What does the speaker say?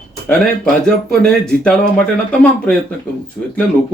અને ભાજપને જીતાડવા માટેના તમામ પ્રયત્ન કરું છું. એટલે લોકો.